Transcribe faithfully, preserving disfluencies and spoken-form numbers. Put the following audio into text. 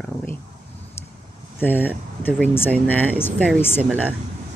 Are we? The, the ring zone there is very similar.